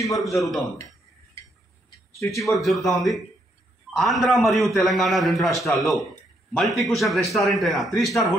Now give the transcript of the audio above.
Work జరుగుతూ ఉంది, stitching work జరుగుతూ ఉంది. ఆంధ్ర మరియు తెలంగాణ రెండు రాష్ట్రాల్లో multi cuisine restaurant అయినా 3 స్టార్.